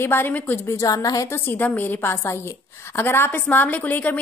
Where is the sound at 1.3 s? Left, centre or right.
Left.